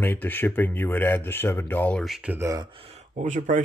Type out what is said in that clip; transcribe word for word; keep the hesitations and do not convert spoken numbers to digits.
The shipping, you would add the seven dollars to the, what was the price?